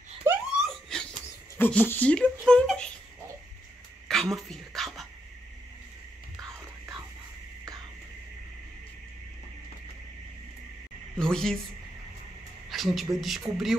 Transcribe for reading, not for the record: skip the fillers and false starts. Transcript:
Vamos, filha, vamos. Calma, filha, calma. Calma, calma, calma. Louise, a gente vai descobrir.